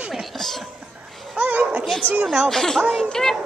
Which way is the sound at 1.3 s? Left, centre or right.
Right.